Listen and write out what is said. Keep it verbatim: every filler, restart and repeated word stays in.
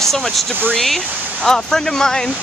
So much debris. Uh, a friend of mine.